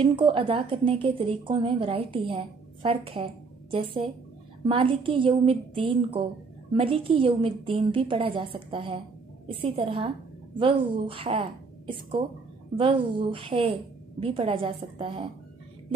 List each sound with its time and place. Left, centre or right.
0.0 s a woman's voice: centre
4.6 s a woman's voice: right